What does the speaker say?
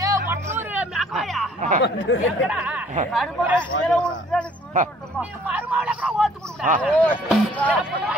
ஒட்டூர் மேக்கவாயா? எங்கடா? மருமகளை கூட ஓத்து விடுடா.